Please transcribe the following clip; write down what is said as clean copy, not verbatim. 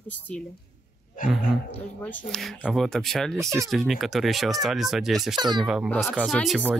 Пустили. Мгм. То есть больше ничего. А вы вот общались с людьми, которые еще остались в Одессе? Что они вам рассказывают Общались. Сегодня?